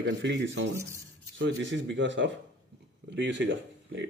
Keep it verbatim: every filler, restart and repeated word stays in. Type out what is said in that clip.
You can feel the sound. So this is because of reusage of blade.